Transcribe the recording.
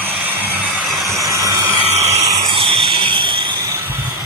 (no speech)